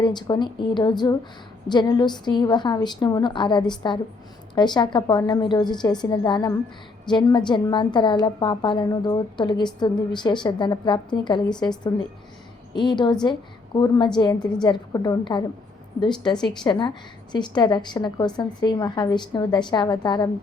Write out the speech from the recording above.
పురస్కరించుకొని ఈరోజు జనులు శ్రీ మహావిష్ణువును ఆరాధిస్తారు. వైశాఖ పౌర్ణమి రోజు చేసిన దానం జన్మ జన్మాంతరాల పాపాలను తొలగిస్తుంది, విశేష ధనప్రాప్తిని కలిగజేస్తుంది. ఈ రోజే కూర్మ జయంతిని జరుపుకుంటూ ఉంటారు. దుష్ట శిక్షణ శిష్ట రక్షణ కోసం శ్రీ మహావిష్ణువు దశావతారం.